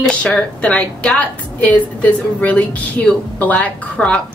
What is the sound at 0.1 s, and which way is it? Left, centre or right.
A woman's voice, centre.